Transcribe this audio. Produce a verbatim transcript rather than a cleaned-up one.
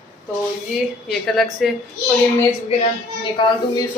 तो ये एक अलग से, और ये मेज वगैरह निकाल दूंगी।